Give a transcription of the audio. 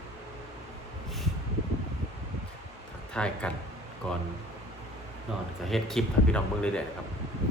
ทักทายกันก่อนนอนก็เฮ็ดคลิปให้พี่น้องเบิ่งเรื่อยๆนะครับ